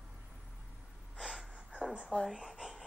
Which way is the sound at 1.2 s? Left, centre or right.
Centre.